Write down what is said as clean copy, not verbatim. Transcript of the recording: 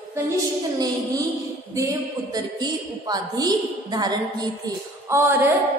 कनिष्क ने ही देवपुत्र की उपाधि धारण की थी। और